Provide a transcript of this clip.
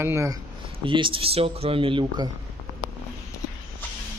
Есть все, кроме люка.